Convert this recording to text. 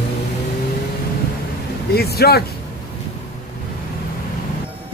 He's drunk.